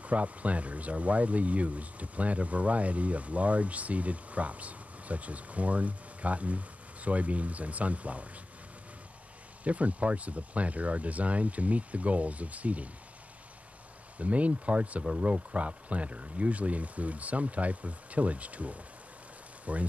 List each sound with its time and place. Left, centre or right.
0.0 s speech: right
9.7 s speech: right
14.1 s speech: right